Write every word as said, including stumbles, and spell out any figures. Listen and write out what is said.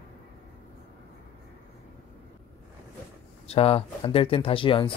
자, 안 될 땐 다시 연습.